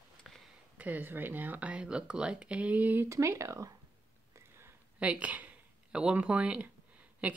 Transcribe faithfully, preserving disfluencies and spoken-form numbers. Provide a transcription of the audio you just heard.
'Cause right now I look like a tomato. Like, at one point, like,